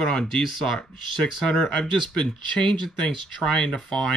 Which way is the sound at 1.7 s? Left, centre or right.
Left.